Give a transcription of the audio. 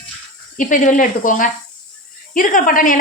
இப்போ இது வெளில எடுத்துக்கோங்க. இருக்கிற பட்டாணி.